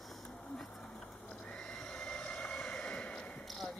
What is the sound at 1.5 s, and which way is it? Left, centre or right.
Neigh, centre.